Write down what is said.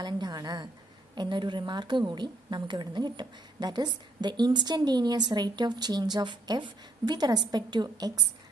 ആണ് എന്നൊരു റിമാർക്ക് കൂടി നമുക്ക് ഇവിടുന്ന് കിട്ടും. That is, the instantaneous rate of change of f with respect to x.